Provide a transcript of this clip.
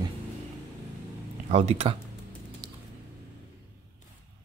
Aldica.